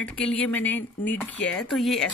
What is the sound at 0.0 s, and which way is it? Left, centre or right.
Speech, centre.